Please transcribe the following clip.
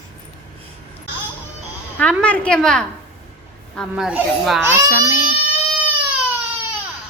அம்மா இருக்கேன் வா, அம்மா இருக்கேன் வா சாமி.